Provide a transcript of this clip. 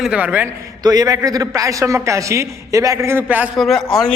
নিতে পারবেন। তো এই বাইকটির দুটো প্রাইস সম্পর্কে আসি। এই বাইকটির কিন্তু প্রাইস পড়বে অনলি।